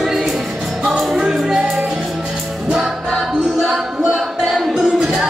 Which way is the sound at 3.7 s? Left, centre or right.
Centre.